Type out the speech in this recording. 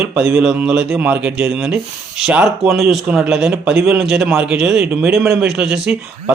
10,500 అయితే మార్కెట్ జరిగిందండి. షార్క్ 1 చూసుకున్నట్లయితే అండి 10,000 నుంచి అయితే మార్కెట్ జరిగింది. ఇటు మీడియం బెస్ట్లో వచ్చేసి.